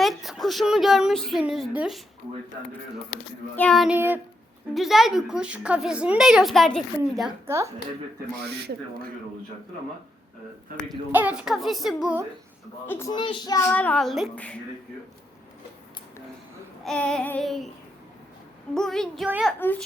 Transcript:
Evet, kuşumu görmüşsünüzdür. Kuvvetlendiriyor Rafa Silva. Yani güzel bir kuş. Kafesini de gösterecektim, bir dakika. Elbette maliyeti de ona göre olacaktır ama tabii ki de o Evet, kafesi bu. İçine eşyalar aldık. Gerekiyor. Bu videoya 3